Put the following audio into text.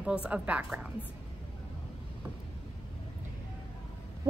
Of backgrounds.